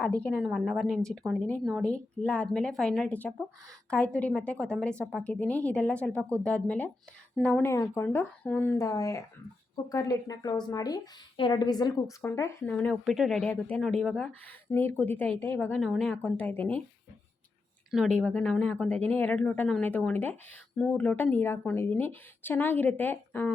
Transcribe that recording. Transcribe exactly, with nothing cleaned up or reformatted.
ಅದಕ್ಕೆ ನಾನು one hour ನೆನೆಸಿಟ್ಕೊಂಡಿದ್ದೀನಿ. ನೋಡಿ, ಎಲ್ಲ ಆದಮೇಲೆ ಫೈನಲ್ ಟಚಪ್ಪು ಕಾಯಿ ತುರಿ ಮತ್ತು ಕೊತ್ತಂಬರಿ ಸೊಪ್ಪು ಹಾಕಿದ್ದೀನಿ. ಇದೆಲ್ಲ ಸ್ವಲ್ಪ ಕುದ್ದಾದಮೇಲೆ ನವಣೆ ಹಾಕ್ಕೊಂಡು ಒಂದು ಕುಕ್ಕರ್ ಲಿಡ್ನ ಕ್ಲೋಸ್ ಮಾಡಿ ಎರಡು ವಿಸಲ್ ಕೂಗಿಸ್ಕೊಂಡ್ರೆ ನವಣೆ ಉಪ್ಪಿಟ್ಟು ರೆಡಿ ಆಗುತ್ತೆ. ನೋಡಿ, ಇವಾಗ ನೀರು ಕುದೀತೈತೆ. ಇವಾಗ ನವಣೆ ಹಾಕ್ಕೊತಾ ಇದ್ದೀನಿ. ನೋಡಿ, ಇವಾಗ ನವಣೆ ಹಾಕ್ಕೊತಾ ಇದ್ದೀನಿ. ಎರಡು ಲೋಟ ನವಣೆ ತೊಗೊಂಡಿದ್ದೆ, ಮೂರು ಲೋಟ ನೀರು ಹಾಕ್ಕೊಂಡಿದ್ದೀನಿ. ಚೆನ್ನಾಗಿರುತ್ತೆ.